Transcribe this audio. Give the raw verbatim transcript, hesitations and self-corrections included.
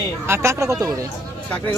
আর কাঁকড়া কত করে? কাঁকড়া।